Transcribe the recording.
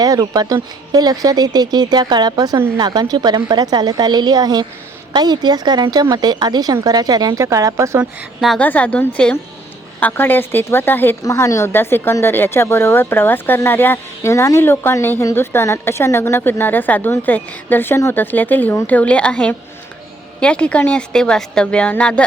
रूपातून हे लक्षात येते की त्या काळापासून नागांची परंपरा चालत आलेली आहे. काही इतिहासकारांच्या मते आदिशंकराचार्यांच्या काळापासून नागा साधूंचे आखाडे अस्तित्वात आहेत. महान योद्धा सिकंदर याच्याबरोबर प्रवास करणाऱ्या युनानी लोकांनी हिंदुस्थानात अशा नग्न फिरणाऱ्या साधूंचे दर्शन होत असल्याचे लिहून ठेवले आहे. या ठिकाणी असते वास्तव्य.